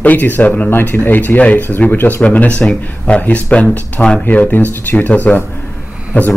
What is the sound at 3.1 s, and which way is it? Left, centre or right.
Speech, left.